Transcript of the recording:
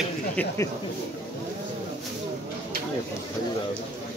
Hayır abi.